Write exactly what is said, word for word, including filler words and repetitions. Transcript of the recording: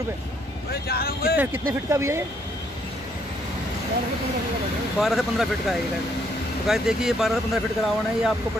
कितने कितने फीट का भी है ये? बारह से पंद्रह फीट का है ये। तो गाइस देखिए ये बारह से पंद्रह फीट का रावण है, ये आपको।